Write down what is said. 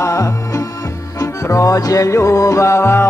Prođe ljubav, a